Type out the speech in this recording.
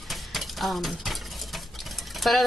But other